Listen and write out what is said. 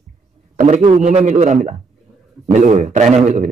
Mriki umumnya mil'u ta mil'a? Mil'u, trene mil'u.